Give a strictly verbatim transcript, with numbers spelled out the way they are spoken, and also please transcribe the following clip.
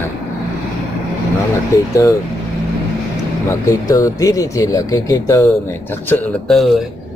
Nó là cây tơ, mà cây tơ tít thì là cái cây tơ này thật sự là tơ ấy.